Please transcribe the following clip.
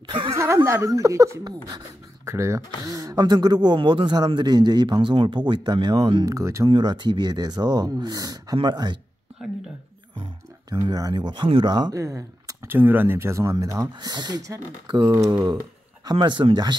그 사람 나름이겠지 뭐. 그래요? 아무튼 그리고 모든 사람들이 이제 이 방송을 보고 있다면 그 정유라 TV에 대해서 한 말, 아니, 황유라. 정유라 아니고 황유라. 예. 정유라님 죄송합니다. 아, 괜찮아요. 그 한 말씀 이제 하시.